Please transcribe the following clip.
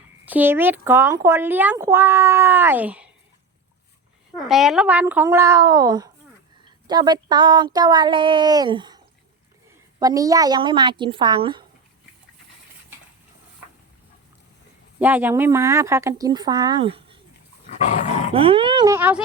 ชีวิตของคนเลี้ยงควาย แต่ละวันของเรา เจ้าใบตองเจ้าวาเลน วันนี้ย่ายังไม่มากินฟางนะย่ายังไม่มาพากันกินฟาง ไม่เอาสิ